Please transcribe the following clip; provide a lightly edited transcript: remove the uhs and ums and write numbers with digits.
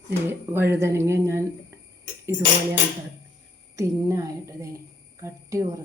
വഴുതനങ്ങ ഞാൻ ഇതുപോലെയാണ് തിന്നായിട്ട് കട്ടി.